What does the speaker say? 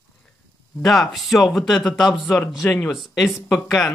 Да, все, вот этот обзор Genius СПК.